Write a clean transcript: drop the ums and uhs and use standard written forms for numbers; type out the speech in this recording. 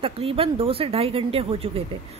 तकरीबन 2 से 2.5 घंटे हो चुके थे।